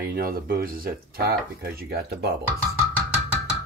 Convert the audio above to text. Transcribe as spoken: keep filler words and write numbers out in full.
You know the booze is at the top because you got the bubbles.